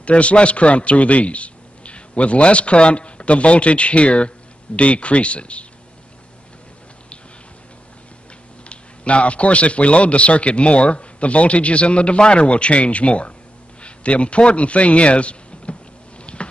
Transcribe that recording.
There's less current through these. With less current, the voltage here decreases. Now, of course, if we load the circuit more, the voltages in the divider will change more. The important thing is